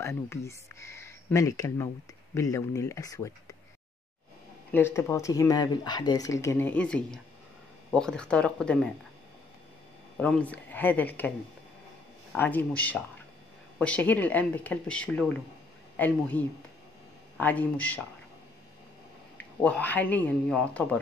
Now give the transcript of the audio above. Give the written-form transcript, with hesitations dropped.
أنوبيس ملك الموت باللون الأسود لارتباطهما بالأحداث الجنائزية. وقد اختار قدماء رمز هذا الكلب عديم الشعر، والشهير الآن بكلب الشلولو المهيب عديم الشعر، وهو حاليا يعتبر.